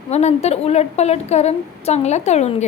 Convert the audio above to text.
व नंतर उलट पलट करून चांगला तळून घ्यायचा.